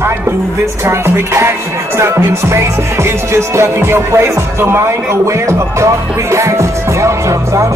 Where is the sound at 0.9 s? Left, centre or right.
Right.